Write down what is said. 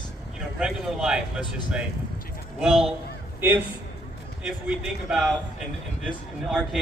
You know, regular life, let's just say. Well, if we think about, in our case,